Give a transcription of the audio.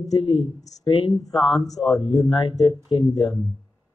Italy, Spain, France और United kingdom.